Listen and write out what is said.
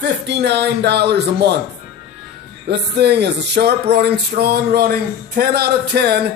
$59 a month. This thing is a sharp running, strong running, 10 out of 10.